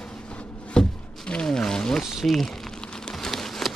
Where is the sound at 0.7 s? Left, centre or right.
Left.